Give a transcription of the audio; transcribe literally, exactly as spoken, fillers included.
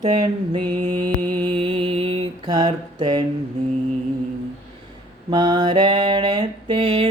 നീ കർത്തൻ നീ, മരണത്തെ.